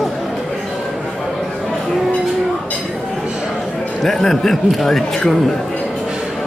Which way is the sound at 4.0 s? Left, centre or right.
Centre.